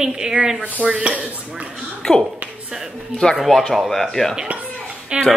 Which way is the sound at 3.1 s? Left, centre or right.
Centre.